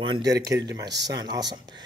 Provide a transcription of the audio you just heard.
One dedicated to my son. Awesome.